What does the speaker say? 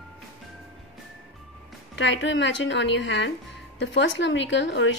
Try to imagine on your hand the first lumbrical